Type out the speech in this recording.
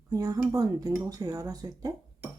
그냥 한번 냉동실 열었을 때.